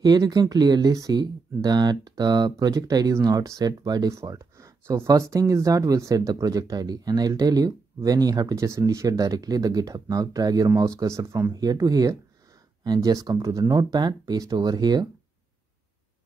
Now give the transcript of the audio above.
Here you can clearly see that the project ID is not set by default. So first thing is that we'll set the project ID, and I'll tell you when you have to just initiate directly the GitHub. Now drag your mouse cursor from here to here and just come to the notepad, paste over here.